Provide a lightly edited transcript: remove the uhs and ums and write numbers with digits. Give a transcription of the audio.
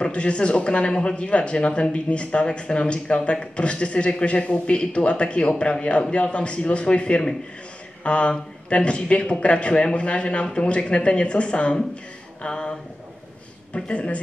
Protože se z okna nemohl dívat, že na ten bídný stav, jak jste nám říkal, tak prostě si řekl, že koupí i tu a taky opraví a udělal tam sídlo své firmy. A ten příběh pokračuje, možná, že nám k tomu řeknete něco sám. A pojďte mezi.